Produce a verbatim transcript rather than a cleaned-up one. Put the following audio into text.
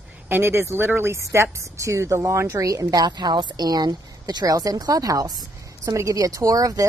And it is literally steps to the laundry and bathhouse and the Trails End Clubhouse. So I'm gonna give you a tour of this.